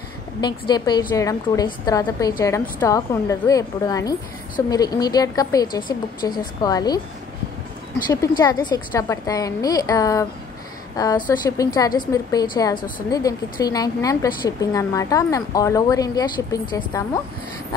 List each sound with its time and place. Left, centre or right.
0.4 s a woman's voice: centre
8.1 s a woman's voice: centre
11.2 s a woman's voice: centre